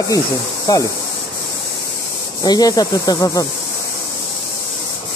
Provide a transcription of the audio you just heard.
15, sale. Ahí está tu papá.